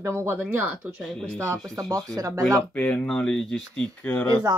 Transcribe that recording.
Abbiamo guadagnato, cioè questa box era bella. Poi la penna, gli sticker. Esatto.